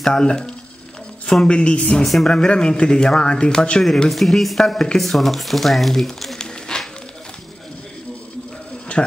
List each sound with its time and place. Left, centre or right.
0.0 s speech: centre
1.6 s speech: left
2.0 s speech: centre
2.3 s speech: left
4.1 s speech: centre
6.3 s a sound: centre
8.9 s a sound: left